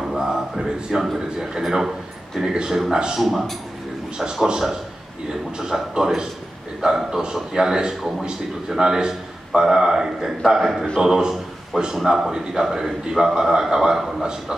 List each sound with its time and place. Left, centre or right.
0.1 s a sound: centre
0.8 s a man's voice: centre
3.2 s a man's voice: centre
4.2 s a man's voice: centre